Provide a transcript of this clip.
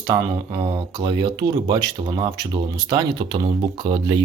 Стану клавіатури, бачите, вона в чудовому стані, тобто ноутбук для